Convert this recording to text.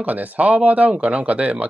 なんかね、サーバーダウンかなんかで、まあ、